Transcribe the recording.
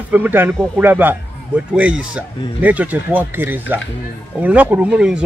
Ffe mutandika okulaba bwe tweyisa n'ekyo kye twakkiriza. Olunaku lumu luyinza.